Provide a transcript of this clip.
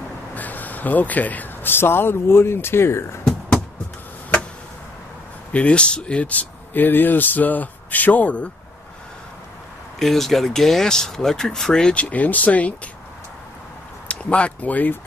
Okay, solid wood interior. It is shorter. It has got a gas, electric fridge and sink, microwave,